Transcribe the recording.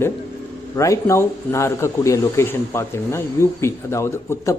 Right now நான் இருக்கக்கூடிய location பார்த்தீங்கன்னா யூபி, அதாவது உத்தர.